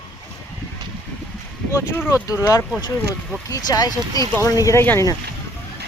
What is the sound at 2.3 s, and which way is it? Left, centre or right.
Speech, left.